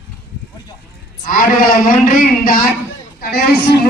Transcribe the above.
ஆடுகளம் 1 இந்த கடைசி.